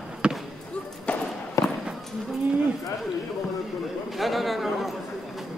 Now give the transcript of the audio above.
No, no, no, no, no.